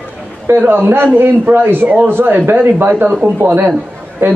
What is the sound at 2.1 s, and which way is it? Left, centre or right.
A man's voice, right.